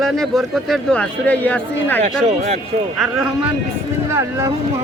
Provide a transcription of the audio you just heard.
বরকতের দোয়া, সূরা ইয়াসিন, আয়াতুল কুরসি, আর রহমান, বিসমিল্লাহ, আল্লাহু।